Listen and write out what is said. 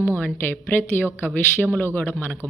అంటే ప్రతి ఒక్క విషయంలో కూడా మనకు.